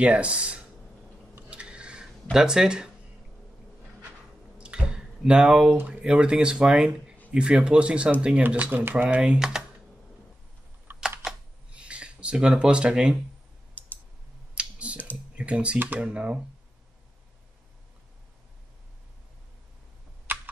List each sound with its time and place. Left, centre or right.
0.0 s speech: centre
1.5 s a sound: centre
2.3 s speech: centre
4.6 s drip: centre
5.9 s speech: centre
9.1 s speech: centre
11.0 s computer keyboard: centre
13.8 s a sound: left
14.5 s a sound: centre
15.3 s speech: centre